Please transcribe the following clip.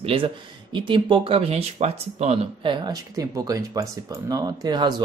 Beleza? E tem pouca gente participando. É, acho que tem pouca gente participando. Não, tem razoável.